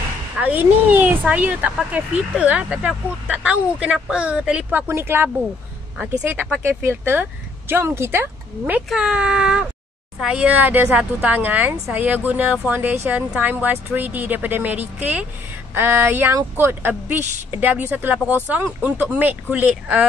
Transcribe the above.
Hari ni saya tak pakai filter tapi aku tak tahu kenapa telefon aku ni kelabu. Okey, saya tak pakai filter. Jom kita make up. Saya ada satu tangan. Saya guna foundation Timewise 3D daripada Mary Kay, yang kod Beach W180 untuk matte kulit.